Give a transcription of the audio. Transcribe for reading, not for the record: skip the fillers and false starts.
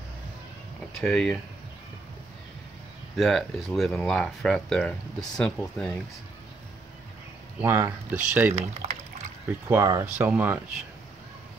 I tell you, that is living life right there. The simple things. Why does shaving require so much?